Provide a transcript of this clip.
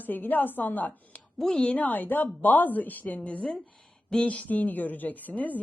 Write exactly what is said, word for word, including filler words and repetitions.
Sevgili aslanlar, bu yeni ayda bazı işlerinizin değiştiğini göreceksiniz.